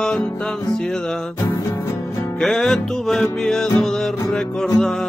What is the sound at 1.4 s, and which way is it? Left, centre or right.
Music, left.